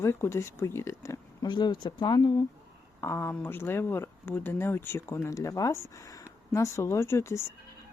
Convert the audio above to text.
Ви кудись поїдете. Можливо, це планово, а можливо, буде неочікувано для вас. Насолоджуйтесь.